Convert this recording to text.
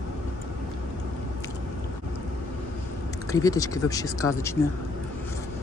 Креветочки вообще сказочные.